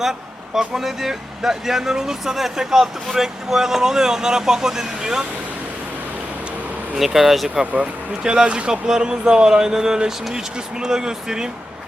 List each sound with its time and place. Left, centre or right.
0.0 s vehicle: centre
0.7 s speech: centre
6.9 s speech: centre